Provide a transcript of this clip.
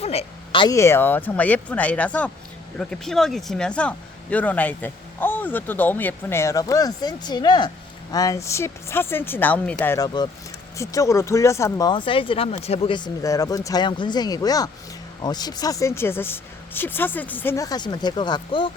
아이예요. 정말 예쁜 아이라서 이렇게 피먹이 지면서 요런 아이들. 이것도 너무 예쁘네요, 여러분. 센치는 한 14cm 나옵니다, 여러분. 뒤쪽으로 돌려서 한번 사이즈를 한번 재보겠습니다, 여러분. 자연 군생이고요. 14cm에서 14cm 생각하시면 될 것 같고.